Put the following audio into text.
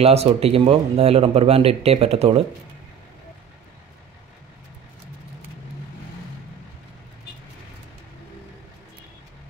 Glass ഒട്ടിക്കുമ്പോൾ എന്തായാലും rubber band ഇട്ടേ പറ്റത്തുള്ളൂ.